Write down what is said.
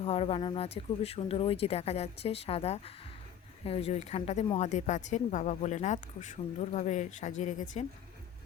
ঘর বানানো আছে, খুবই সুন্দর। ওই যে দেখা যাচ্ছে সাদা, ওই যে ওইখানটাতে মহাদেব আছেন, বাবা ভোলেনাথ, খুব সুন্দরভাবে সাজিয়ে রেখেছেন।